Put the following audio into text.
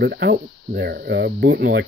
Out there. Booting.